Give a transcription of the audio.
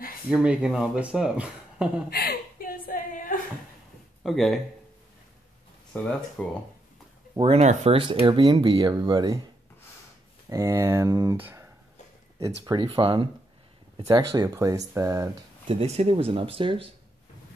You're making all this up. Yes, I am. Okay. So that's cool. We're in our first Airbnb, everybody. And it's pretty fun. It's actually a place that... Did they say there was an upstairs?